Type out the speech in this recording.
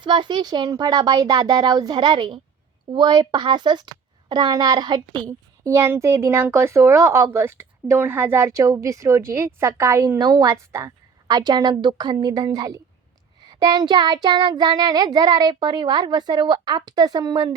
वासी शेनफडाबाई दादाराव झरारे, वय 65, राहणार हट्टी यांचे दिनांक 16 ऑगस्ट 2024 रोजी सकाळी 9 वाजता अचानक दुःखद निधन झाले. त्यांच्या अचानक जाण्याने झरारे परिवार व सर्व आप्त संबंधी.